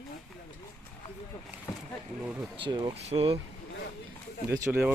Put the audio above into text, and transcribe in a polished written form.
Load হচ্ছে box দিয়ে চলে যাবো।